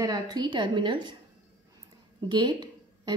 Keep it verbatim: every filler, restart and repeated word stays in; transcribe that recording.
There are three terminals: gate,